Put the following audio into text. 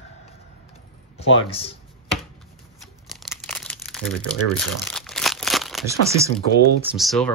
Plugs. Here we go, here we go. I just want to see some gold, some silver.